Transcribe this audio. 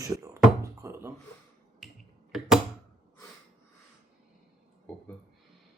Şöyle ortaya koyalım. Kokla.